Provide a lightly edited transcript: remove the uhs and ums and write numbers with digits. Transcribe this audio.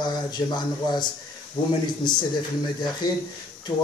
ljamaɛa-nneɣ wa ɣas bu mani tnestadaf lmadaxil, tuɣa.